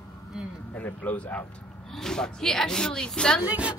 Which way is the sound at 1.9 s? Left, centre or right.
Centre.